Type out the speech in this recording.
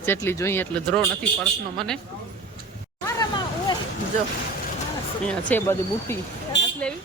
જેટલી જોઈએ એટલે ધ્રો નથી પર્સનો મને. જો, અહીંયા છે બધી બુટી. નથી લેવી.